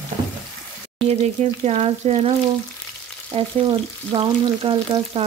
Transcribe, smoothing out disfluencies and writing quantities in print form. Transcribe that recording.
ये देखें प्याज जो है ना वो ऐसे ब्राउन हल्का हल्का स्टार्ट।